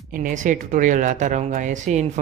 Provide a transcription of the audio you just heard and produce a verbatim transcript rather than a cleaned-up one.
And ऐसे ही tutorial लाता रहूँगा, ऐसी।